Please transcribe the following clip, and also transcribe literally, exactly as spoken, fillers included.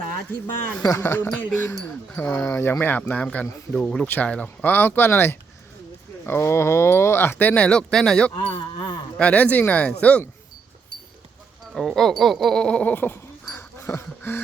ษาที่บ้านอำเภอแม่ริม อ่ายังไม่อาบน้ำกันดูลูกชายเราอ๋อเอาก้อนอะไร โอ้โหอ่ะเต้นหน่อยลูกเต้นหน่อยยก อ่าอ่า อ่ะ dancing หน่อยซึ่งโอ้โอ้โอ้โอ้โอ้โอ้โอ้